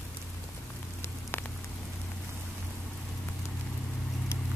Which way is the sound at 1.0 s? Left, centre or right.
Left.